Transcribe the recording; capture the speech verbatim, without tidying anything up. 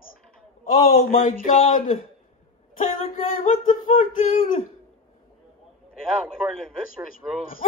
Oh my god! Taylor Gray, what the fuck, dude? Yeah, according to this race rules.